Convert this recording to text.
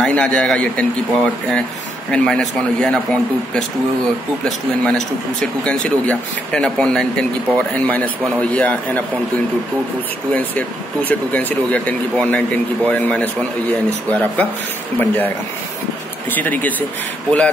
9 आ जाएगा, ये 10 की power n minus 1 और ये n upon 2 plus 2 2 plus 2 n minus 2, 2 से 2 कैंसिल हो गया, 10 अपॉन 9 10 की power n minus 1 और ये n upon 2 into 2 2 2 n से 2 से 2 कैंसिल हो गया, 10 की पावर 9 10 की power n minus 1 और ये एन स्क्वायर आपका बन जाएगा। इसी तरीके से बोला।